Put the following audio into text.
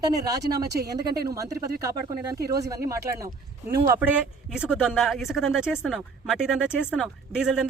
వెంటనే రాజీనామా చేయి. ఎందుకంటే నువ్వు మంత్రి పదవి కాపాడుకునే దానికి ఈ రోజు ఇవన్నీ మాట్లాడినావు. నువ్వు అప్పుడే ఇసుక దందా చేస్తున్నావు, మట్టి దందా చేస్తున్నావు, డీజిల్ దందా.